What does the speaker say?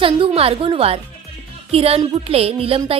Chandu मार्गोनवार, Kiran बुटले, नीलमताई.